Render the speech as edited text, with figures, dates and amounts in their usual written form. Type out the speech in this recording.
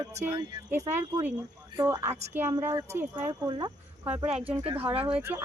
হচ্ছে এফআইআর করিনি, তো আজকে আমরা হচ্ছে এফআইআর করলাম, করার পরে একজনকে ধরা হয়েছে।